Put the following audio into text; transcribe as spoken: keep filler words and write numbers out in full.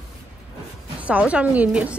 sáu trăm nghìn miễn ship.